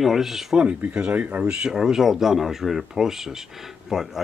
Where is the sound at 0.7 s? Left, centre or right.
Centre.